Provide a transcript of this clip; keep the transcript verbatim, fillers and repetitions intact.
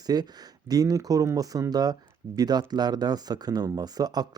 Dinin korunmasında bidatlerden sakınılması,